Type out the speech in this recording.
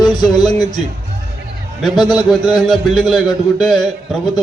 Rules ఉల్లంఘించి నిబంధనలకు వ్యతిరేకంగా బిల్డింగ్లే కట్టుకుంటే ప్రభుత్వ.